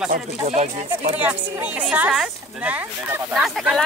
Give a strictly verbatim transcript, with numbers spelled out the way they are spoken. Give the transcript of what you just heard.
Κυρία Χρύσας. Ναι. Να είστε καλά.